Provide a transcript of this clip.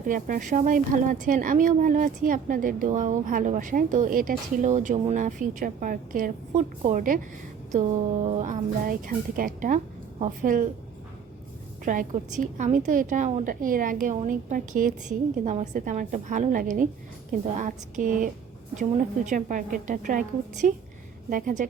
আপনারা সবাই ভালো আছেন, আমিও ভালো আছি আপনাদের দোয়া ও ভালোবাসায়। তো এটা ছিল যমুনা ফিউচার পার্কের ফুড কোর্টে। তো আমরা এখান থেকে একটা অফেল ট্রাই করছি। আমি তো এটা এর আগে অনেকবার খেয়েছি, কিন্তু আমার সাথে আমার একটা ভালো লাগেনি। কিন্তু আজকে যমুনা ফিউচার পার্কেরটা ট্রাই করছি, দেখা যাক।